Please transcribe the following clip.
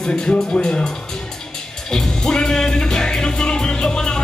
The Goodwill. When I land in the back and I feel the wind blowing out.